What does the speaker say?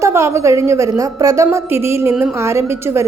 വാവ് കഴിഞ്ഞു വരുന്ന പ്രഥമ തിഥിയിൽ നിന്നും ആരംഭിച്ചു വരുന്ന.